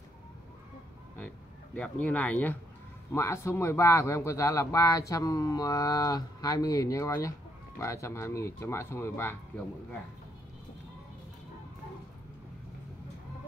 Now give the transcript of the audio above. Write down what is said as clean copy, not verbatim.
Đấy, đẹp như này nhé. Mã số 13 của em có giá là 320.000 nhé các bác nhé. 320.000 cho mã số 13 kiểu mỡ gà.